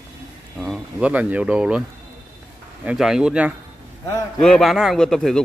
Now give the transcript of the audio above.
Đó, rất là nhiều đồ luôn. Em chào anh Út nhá. Vừa bán hàng vừa tập thể dục.